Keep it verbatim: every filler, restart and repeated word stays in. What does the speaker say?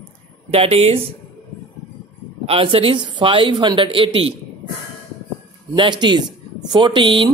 That is answer is five hundred eighty. Next is fourteen.